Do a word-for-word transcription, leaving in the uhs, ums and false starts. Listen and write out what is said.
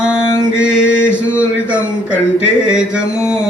अंगी सुललितं कंठे च.